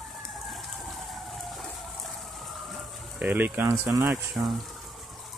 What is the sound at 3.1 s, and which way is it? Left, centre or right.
Speech, right.